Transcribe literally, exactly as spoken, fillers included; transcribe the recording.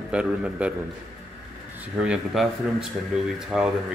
Bedroom and bedroom. So here we have the bathroom. It's been newly tiled and